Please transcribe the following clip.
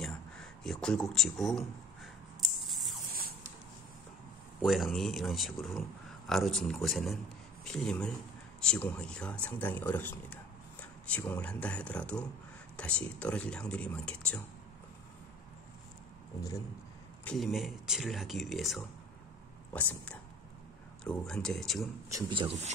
이게 굴곡지고 모양이 이런 식으로 아로진 곳에는 필름을 시공하기가 상당히 어렵습니다. 시공을 한다 하더라도 다시 떨어질 확률이 많겠죠. 오늘은 필름에 칠을 하기 위해서 왔습니다. 그리고 현재 지금 준비 작업 중.